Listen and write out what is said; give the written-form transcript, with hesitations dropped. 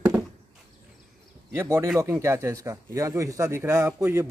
ये body locking catch है इसका। यहाँ जो हिस्सा दिख रहा है आपको, ये।